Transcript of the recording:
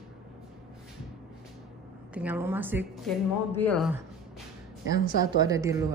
Tinggal mau masukin mobil. Yang satu ada di luar.